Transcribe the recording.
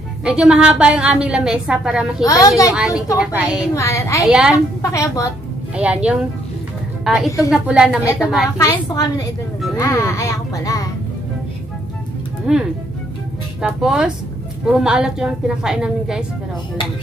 Medyo mahaba yung aming lamesa para makita niyo yung aming kinakain. Ay, ayan. Pakiabot. Ayan, yung itlog na pula na may kamatis. Kain po kami ng itlog na pula. Ay, ako pala. Tapos, puro maalat yung kinakain namin guys, pero okay lang.